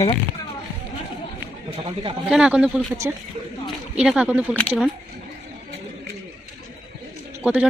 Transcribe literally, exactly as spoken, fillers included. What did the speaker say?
কেন আকন্দ ফুল খাচ্ছে? এই দেখো আকন্দ ফুল খাচ্ছে কেমন, কতজন।